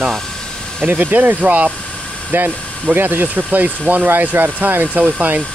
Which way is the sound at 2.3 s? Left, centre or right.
Right.